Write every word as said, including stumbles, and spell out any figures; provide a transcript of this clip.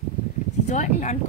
Sie sollten an